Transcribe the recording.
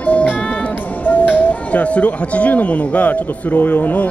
じゃあスロー80のものがちょっとスロー用の。